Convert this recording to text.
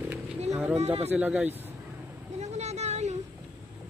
Naronda pa sila guys. Doon ako nadaan oh.